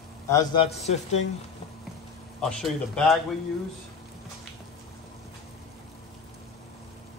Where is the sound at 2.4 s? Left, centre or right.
Centre.